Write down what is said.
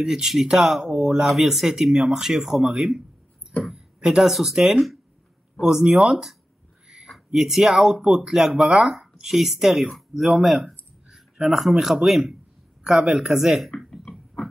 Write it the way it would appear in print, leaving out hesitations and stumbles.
את שליטה או להעביר סטים מהמחשב חומרים, פדל sustain, אוזניות, יציאה output להגברה שהיא סטריאו. זה אומר שאנחנו מחברים כבל כזה.